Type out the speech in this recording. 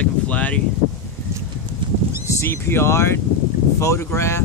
Flatty. CPR, photograph.